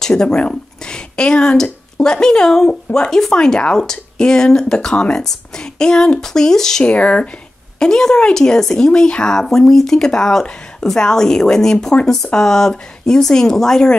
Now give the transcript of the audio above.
to the room. And let me know what you find out in the comments. And please share any other ideas that you may have when we think about value and the importance of using lighter.